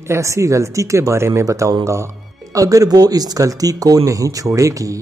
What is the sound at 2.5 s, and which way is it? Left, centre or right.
Speech, right.